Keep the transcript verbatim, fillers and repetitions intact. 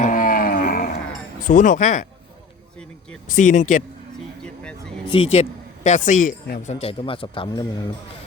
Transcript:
ศูนย์หกห้า สี่หนึ่งเจ็ด สี่หนึ่งเจ็ด สี่เจ็ดแปดสี่ สี่เจ็ดแปดสี่นะครับสนใจต้องมาสอบถามกันนะครับ